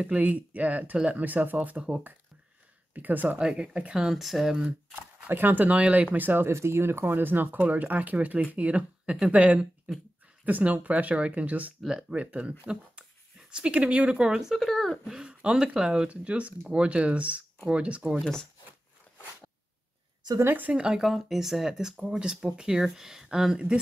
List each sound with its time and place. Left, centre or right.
0.0 s speech: right
2.9 s speech: right
3.3 s speech: centre
4.1 s speech: centre
5.3 s speech: right
6.1 s speech: right
6.4 s speech: right; by 14.4 s centre
14.5 s speech: centre
15.0 s speech: centre
16.1 s speech: right
18.2 s speech: centre
20.4 s speech: right
20.7 s speech: centre